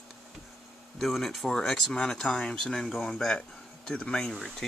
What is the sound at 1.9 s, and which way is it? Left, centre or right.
Speech, left.